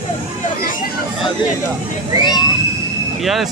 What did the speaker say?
यार।